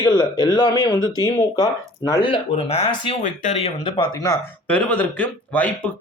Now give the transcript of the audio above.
எல்லாமே வந்து திமுக நல்ல ஒரு மேசிவ் விக்டரியை வந்து பார்த்தீங்கன்னா பெறுவதற்கு வாய்ப்பு.